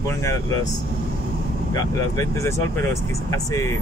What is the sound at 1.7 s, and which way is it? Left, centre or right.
Speech, centre.